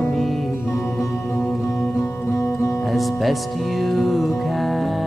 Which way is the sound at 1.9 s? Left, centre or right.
Left.